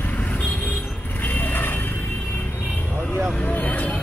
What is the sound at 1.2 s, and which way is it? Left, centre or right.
Vehicle, left.